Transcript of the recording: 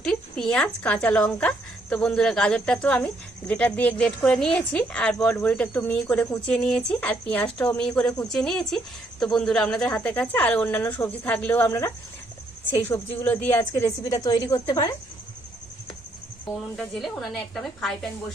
পেঁয়াজ, কাঁচা লঙ্কা। তো বন্ধুরা, গাজরটা তো আমি গ্রেটার দিয়ে গ্রেট করে নিয়েছি, আর বটবড়িটা একটু মিহি করে কুচিয়ে নিয়েছি, আর পেঁয়াজটাও মিহি করে কুচিয়ে নিয়েছি। তো বন্ধুরা, আপনাদের হাতের কাছে আর অন্যান্য সবজি থাকলেও আপনারা সেই সবজিগুলো দিয়ে আজকে রেসিপিটা তৈরি করতে পারেন। উনুনটা জেলে উনানে একটা আমি ফ্রাই প্যান বসিয়ে।